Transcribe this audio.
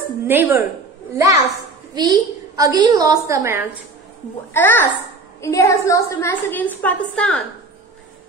Never. Last, we again lost the match. Alas, India has lost a match against Pakistan.